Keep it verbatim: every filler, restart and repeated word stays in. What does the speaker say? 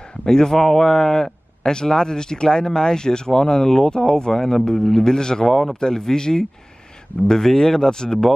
Maar in ieder geval, uh, en ze laten dus die kleine meisjes gewoon aan een lot over. En dan willen ze gewoon op televisie beweren dat ze de